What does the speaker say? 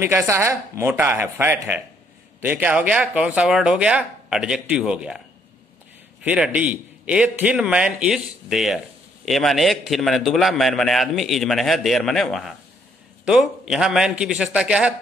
कैसा है? मोटा है, फैट है। तो ये क्या हो गया? कौन सा वर्ड हो गया? एडजेक्टिव हो गया। फिर D, a thin man is there. A माने एक, थिन माने दुबला, मैन माने आदमी, इज माने है, देयर माने वहां। तो यहाँ मैन की विशेषता क्या है?